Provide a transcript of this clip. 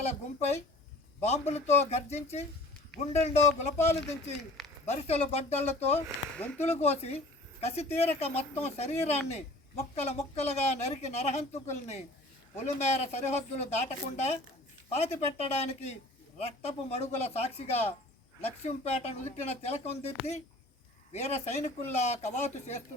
గుంపై బాంబులతో గర్జించి, గుండెల్లో గులపాలు దించి, బరిసెలు గొడ్డళ్లతో గొంతులు కోసి, కసితీరక మొత్తం శరీరాన్ని ముక్కలు ముక్కలుగా నరికి నరహంతకుల్ని పొలిమేర సరిహద్దులు దాటకుండా పాతి పెట్టడానికి రక్తపు మడుగుల సాక్షిగా లక్ష్యంపేట నుదుటిన తిలకం దిద్ది వీర సైనికుల్లా కవాతు చేస్తూ.